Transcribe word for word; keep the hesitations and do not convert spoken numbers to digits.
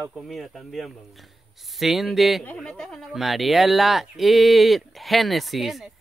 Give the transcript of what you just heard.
Comida también, vamos. Cindy, Mariela y Génesis.